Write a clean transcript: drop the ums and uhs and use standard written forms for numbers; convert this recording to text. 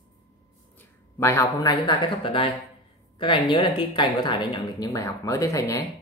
Bài học hôm nay chúng ta kết thúc tại đây. Các em nhớ đăng ký kênh của thầy để nhận được những bài học mới tiếp theo nhé.